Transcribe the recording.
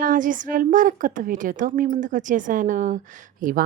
As usual మరొక కొత్త వీడియోతో మీ ముందుకు వచ్చేసాను. ఇవాళ.